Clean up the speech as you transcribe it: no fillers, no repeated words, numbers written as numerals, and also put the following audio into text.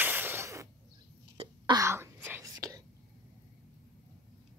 Oh, it tastes good.